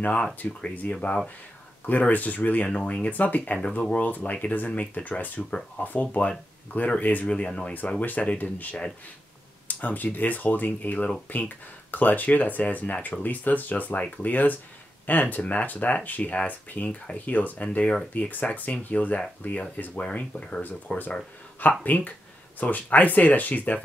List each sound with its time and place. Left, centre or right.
0.0 s speech: left
7.2 s speech: left
8.0 s speech: left
9.7 s speech: left
20.0 s speech: left
21.8 s speech: left